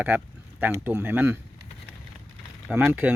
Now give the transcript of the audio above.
ครับตั้งตุ่มให้มัน ประมาณเครื่อง